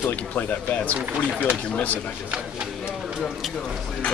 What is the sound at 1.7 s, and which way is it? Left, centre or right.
Speech, left.